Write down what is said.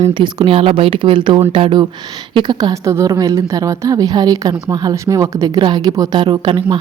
తీసుకుని అలా బయటికి వెళ్తూ ఉంటాడు. ఇక కాస్త దూరం వెళ్ళిన తర్వాత విహారీ కనక మహాలక్ష్మి ఒక దగ్గర ఆగిపోతారు. కనక.